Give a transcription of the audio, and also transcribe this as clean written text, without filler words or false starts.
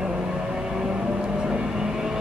(no speech)